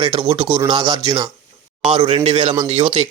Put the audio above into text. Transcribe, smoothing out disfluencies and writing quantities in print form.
ఊటుకూరు నాగార్జున. సుమారు 2000 మంది యువత.